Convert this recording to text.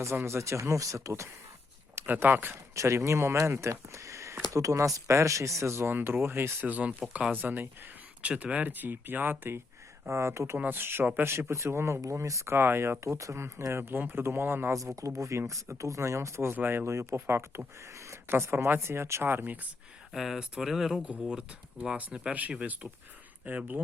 Я з вами затягнувся тут. Так, чарівні моменти. Тут у нас перший сезон, другий сезон показаний, четвертий, п'ятий. А тут у нас що? Перший поцілунок Блум і Ская. Тут Блум придумала назву клубу Вінкс. Тут знайомство з Лейлою по факту. Трансформація Чармікс. Створили рок-гурт, власне, перший виступ. Блум.